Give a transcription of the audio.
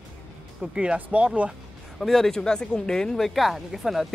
Cực kỳ là sport luôn. Và bây giờ thì chúng ta sẽ cùng đến với cả những cái phần ở.